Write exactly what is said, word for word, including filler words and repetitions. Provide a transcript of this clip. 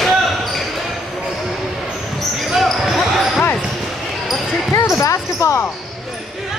Guys, let's take care of the basketball.